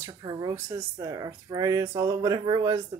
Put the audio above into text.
Osteoporosis, the arthritis, all the whatever it was, the